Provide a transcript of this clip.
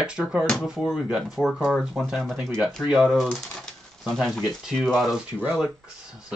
Extra cards before. We've gotten 4 cards. One time I think we got 3 autos. Sometimes we get 2 autos, 2 relics.